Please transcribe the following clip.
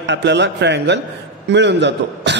आपल्याला ट्रायंगल मिळून जातो.